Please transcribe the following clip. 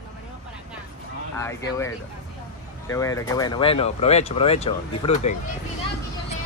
Nos venimos para acá. Ay, qué bueno. Qué bueno, qué bueno. Bueno, provecho, provecho. Disfruten.